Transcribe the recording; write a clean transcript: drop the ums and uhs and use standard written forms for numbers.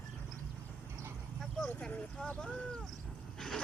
ผักบุ้งส่ำนี้พอบ่?